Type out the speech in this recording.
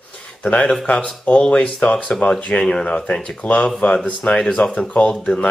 The Knight of Cups always talks about genuine, authentic love. This knight is often called the